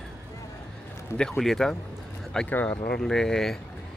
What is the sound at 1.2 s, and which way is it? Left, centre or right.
Speech, centre.